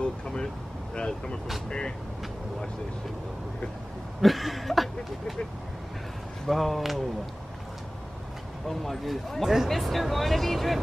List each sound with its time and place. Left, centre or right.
0.0 s vehicle: centre
0.9 s speech: left
4.2 s a sound: centre
6.4 s speech: centre
8.6 s speech: centre